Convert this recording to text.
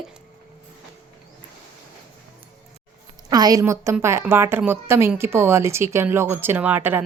Oil మొత్తం water మొత్తం ఇంకిపోవాలి, చికెన్లో వచ్చిన వాటర్.